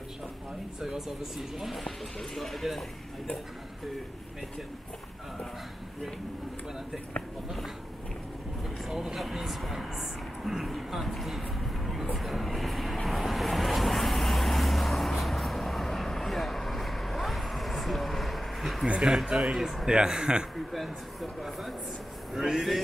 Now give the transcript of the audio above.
Shanghai, so it was overseas one. Okay. So I didn't have to make it ring when I take the product. Because all the Japanese ones, you can't really use them. Yeah. So Doing it. Yeah. To prevent the perverts. Really?